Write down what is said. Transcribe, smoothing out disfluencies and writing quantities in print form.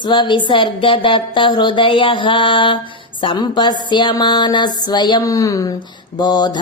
స్వవిసర్గదత్తహృదయః సంపశ్యమానः స్వయం.